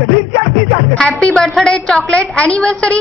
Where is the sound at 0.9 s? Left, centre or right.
Centre.